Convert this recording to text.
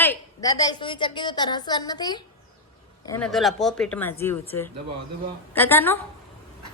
દાદાએ સુવિચાર કીધું, તાર હસવાનું નથી. એને તો ઓલા પોપીટમાં જીવ છે. દબાવો દબાવો. કાકાનો.